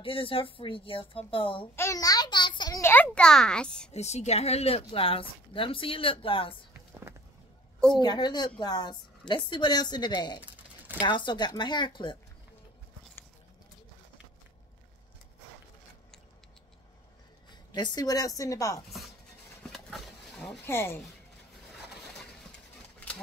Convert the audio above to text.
This is her free gift, her bow. And I got some lip gloss. And she got her lip gloss. Let them see your lip gloss. Ooh. She got her lip gloss. Let's see what else in the bag. I also got my hair clip. Let's see what else in the box. Okay.